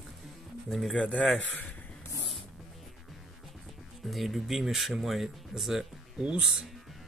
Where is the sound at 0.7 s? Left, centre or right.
Centre.